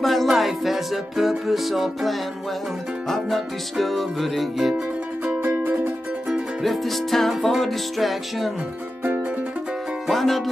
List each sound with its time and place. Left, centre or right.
0.0 s music: centre
5.4 s music: right
6.6 s music: centre
10.0 s music: centre